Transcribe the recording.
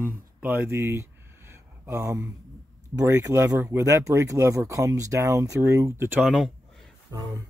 By the brake lever, where that brake lever comes down through the tunnel.